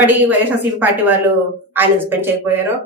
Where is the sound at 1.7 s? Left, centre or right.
Centre.